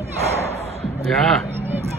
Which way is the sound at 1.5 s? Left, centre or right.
Centre.